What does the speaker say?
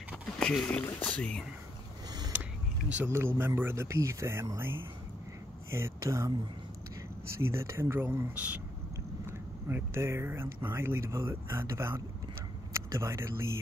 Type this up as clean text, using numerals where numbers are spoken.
Okay, let's see. Here's a little member of the pea family. It, see the tendrils right there, and highly divided leaves.